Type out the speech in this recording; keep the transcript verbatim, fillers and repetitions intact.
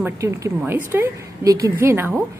मट्टी उनकी मॉइस्ट रहे, लेकिन ये ना हो।